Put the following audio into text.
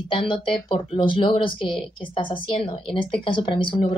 Felicitándote por los logros que estás haciendo. Y en este caso para mí es un logro.